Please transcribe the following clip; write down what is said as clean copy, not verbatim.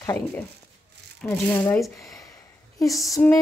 खाएंगे। जी हाँ गाइस, इसमें।